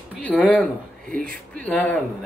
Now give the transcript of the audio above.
Respirando, respirando, né?